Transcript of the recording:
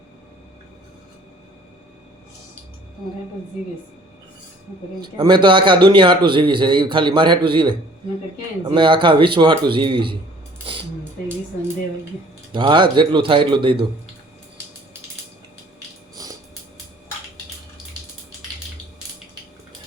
તમારે હાટું જ જીવે છે. નકર એમ ક્યાં? અમે તો આખા દુનિયા હાટું જીવી છે, એ ખાલી મારે હાટું જીવે? નકર ક્યાંય? અમે આખા વિશ્વ હાટું જીવી છે. તે વિશ્વને દેવાઈ ગયા. હા, જેટલું થાય એટલું દઈ દો.